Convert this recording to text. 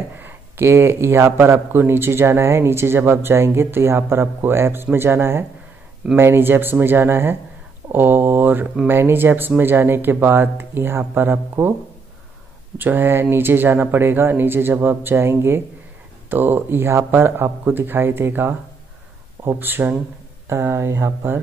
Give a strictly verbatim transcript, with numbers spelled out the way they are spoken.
कि यहाँ पर आपको नीचे जाना है। नीचे जब आप जाएंगे तो यहाँ पर आपको ऐप्स में जाना है, मैनेज ऐप्स में जाना है और मैनेज ऐप्स में जाने के बाद यहाँ पर आपको जो है नीचे जाना पड़ेगा। नीचे जब आप जाएंगे तो यहाँ पर आपको दिखाई देगा ऑप्शन यहाँ पर।